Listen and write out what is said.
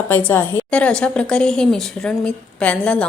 कापायचं आहे. तर अशा प्रकारे हे मिश्रण मी पॅनला लावून.